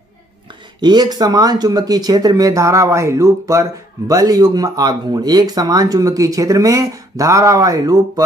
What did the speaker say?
एक समान चुंबकीय क्षेत्र में धारावाही लूप पर बल युग्म आघूर्ण। एक समान चुंबकीय क्षेत्र में धारावाही लूप।